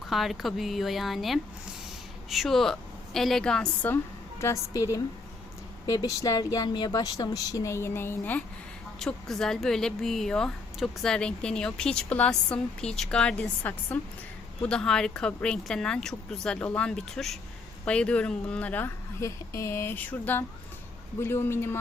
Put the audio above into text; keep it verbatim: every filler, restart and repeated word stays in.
Harika büyüyor yani. Şu elegansım, raspberry'm, bebişler gelmeye başlamış yine yine yine. Çok güzel böyle büyüyor. Çok güzel renkleniyor. Peach Blossom, Peach Garden saksım. Bu da harika renklenen, çok güzel olan bir tür. Bayılıyorum bunlara. E, şuradan Blue Minima.